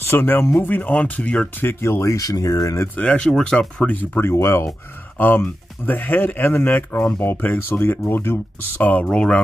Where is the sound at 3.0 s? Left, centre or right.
Left.